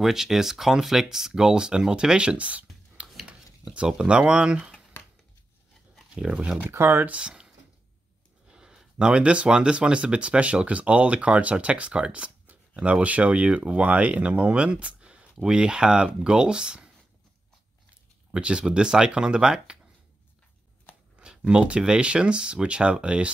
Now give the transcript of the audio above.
which is Conflicts, Goals and Motivations. Let's open that one. Here we have the cards. Now in this one is a bit special because all the cards are text cards. And I will show you why in a moment. We have goals, which is with this icon on the back. Motivations, which have a